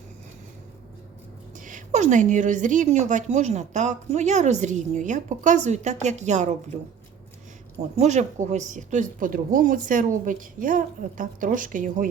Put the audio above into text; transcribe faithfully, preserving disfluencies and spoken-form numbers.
Можна і не розрівнювати, можна так. Ну, я розрівнюю, я показую так, як я роблю. От, може, в когось хтось по-другому це робить. Я так трошки його.